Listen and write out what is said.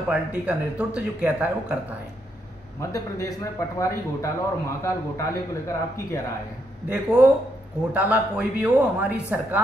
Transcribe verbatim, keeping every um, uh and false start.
Party का नेतृत्व जो कहता है वो करता है। मध्य प्रदेश में पटवारी घोटाला और महाकाल घोटाले को लेकर आपकी क्या राय है? देखो, घोटाला कोई भी हो, हमारी सरकार।